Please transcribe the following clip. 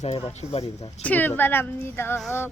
인사해봐. 출발 인사. 출발합니다.